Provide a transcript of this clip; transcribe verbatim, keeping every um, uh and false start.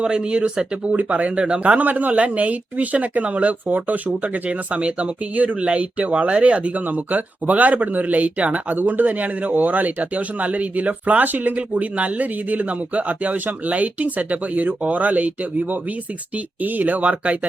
പറയുന്ന ഈ ഒരു സെറ്റപ്പ് കൂടി പറയേണ്ടതുണ്ട്. കാരണം മറ്റൊന്നുമല്ല, നൈറ്റ് വിഷൻ ഒക്കെ നമ്മൾ ഫോട്ടോ ഷൂട്ടൊക്കെ ചെയ്യുന്ന സമയത്ത് നമുക്ക് ഈ ഒരു ലൈറ്റ് വളരെയധികം നമുക്ക് ഉപകാരപ്പെടുന്ന ഒരു ലൈറ്റ് ആണ്. അതുകൊണ്ട് തന്നെയാണ് ഇതിന് ഓറ ലൈറ്റ്. അത്യാവശ്യം നല്ല രീതിയിൽ ഫ്ലാഷ് ഇല്ലെങ്കിൽ കൂടി നല്ല രീതിയിൽ നമുക്ക് അത്യാവശ്യം ലൈറ്റിംഗ് സെറ്റപ്പ് ഈ ഒരു ഓറ light Vivo V sixty ഇയിൽ വർക്കായി.